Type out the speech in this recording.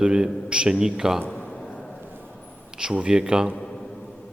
Który przenika człowieka.